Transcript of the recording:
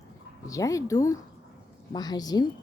Я йду в магазин.